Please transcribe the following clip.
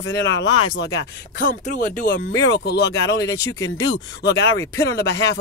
And in our lives, Lord God. Come through and do a miracle, Lord God, only that you can do. Lord God, I repent on the behalf